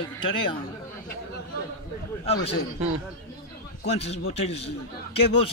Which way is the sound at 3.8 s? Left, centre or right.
Centre.